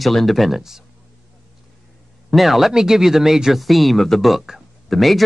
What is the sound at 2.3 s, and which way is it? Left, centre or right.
Speech, centre.